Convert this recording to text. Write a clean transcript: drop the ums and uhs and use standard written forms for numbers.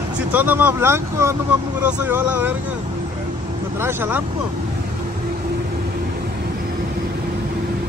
Si tú andas más blanco, ando más mugroso yo a la verga. ¿Me traes chalampo?